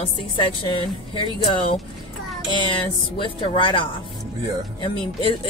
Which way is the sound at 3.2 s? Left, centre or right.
Left.